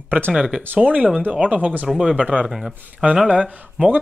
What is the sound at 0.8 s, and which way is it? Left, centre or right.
Speech, right.